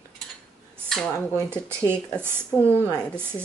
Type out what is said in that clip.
So I'm going to take a spoon, right? This is